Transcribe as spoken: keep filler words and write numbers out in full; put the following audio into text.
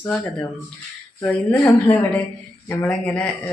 സ്വാഗതം. അപ്പോൾ ഇന്ന് നമ്മളിവിടെ നമ്മളിങ്ങനെ.